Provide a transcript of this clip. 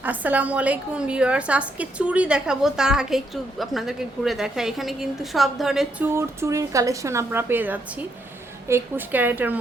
আসসালামু আলাইকুম ভিউয়ার্স, আজকে চুড়ি দেখাবো, তার আগে একটু আপনাদেরকে ঘুরে দেখাই। এখানে কিন্তু সব ধরনের চুড়ির কালেকশন আমরা পেয়ে যাচ্ছি 21 ক্যারেটের।